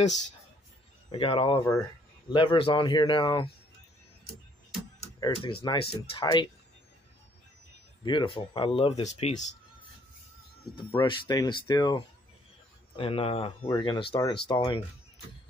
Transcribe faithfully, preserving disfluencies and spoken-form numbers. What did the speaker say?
This, I got all of our levers on here now. Everything's nice and tight. Beautiful. I love this piece with the brushed stainless steel. And uh, we're gonna start installing.